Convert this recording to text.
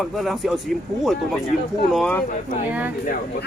มักตอนนั้นสิเอาสีชมพูตัวมักสีชมพูเนาะ เนี่ย